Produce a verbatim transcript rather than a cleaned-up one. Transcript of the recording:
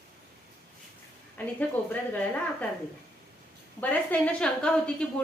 आणि इथे कोपऱ्यात गळ्याला आकार दिला. बऱ्याच त्यांना शंका होती की.